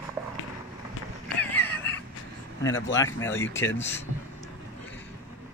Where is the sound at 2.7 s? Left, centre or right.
Left.